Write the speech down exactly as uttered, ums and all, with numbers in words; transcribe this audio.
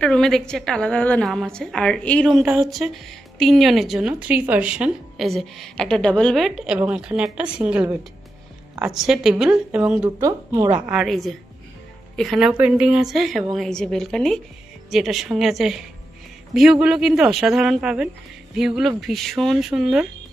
রুমে দেখছি একটা আলাদা আলাদা নাম আছে। আর এই রুমটা হচ্ছে তিনজনের জন্য, থ্রি পার্সন। এই যে একটা ডাবল বেড এবং এখানে একটা সিঙ্গেল বেড আছে, টেবিল এবং দুটো মোড়া। আর এই যে এখানেও পেন্টিং আছে এবং এই যে বেলকানি, যেটার সঙ্গে আছে ভিউগুলো কিন্তু অসাধারণ পাবেন, ভিউগুলো ভীষণ সুন্দর।